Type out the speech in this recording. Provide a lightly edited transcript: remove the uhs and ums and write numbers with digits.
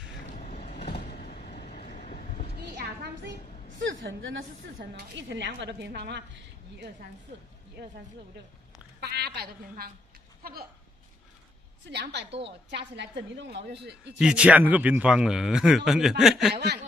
一二三四，四层真的是四层哦，一层200多平方的话，一二三四，一二三四五六，800多平方，差不多是200多，加起来整一栋楼就是 1000个平方了。 100万。